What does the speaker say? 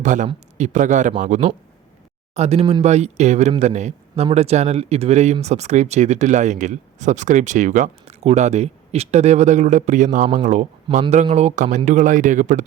ഫലം ഇപ്രകാരമാകുന്നു. അതിനു മുൻപായി ഏവരും തന്നെ നമ്മുടെ ചാനൽ ഇതുവരെയും സബ്സ്ക്രൈബ് ചെയ്തിട്ടില്ല എങ്കിൽ സബ്സ്ക്രൈബ് ചെയ്യുക. കൂടാതെ ഇഷ്ടദേവതകളുടെ പ്രിയനാമങ്ങളോ മന്ത്രങ്ങളോ കമൻറ്റുകളായി രേഖപ്പെടുത്തുക.